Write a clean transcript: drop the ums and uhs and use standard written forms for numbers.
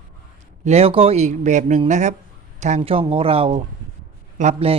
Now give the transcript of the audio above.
แล้วก็อีกแบบหนึ่งนะครับ ทางช่องของเรา รับแล